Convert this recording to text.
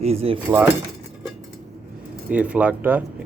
এই যে ফ্লাগ, এই ফ্লাগটা।